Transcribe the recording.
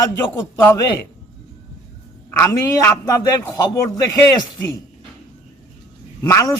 সাহায্য করতে হবে। আমি আপনাদের খবর দেখে এসছি। মানুষ।